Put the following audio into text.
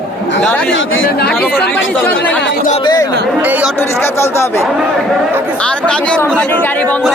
হবে এই auto rickshaw চলতে হবে। আর দাবি। গাড়ি বন্ধ।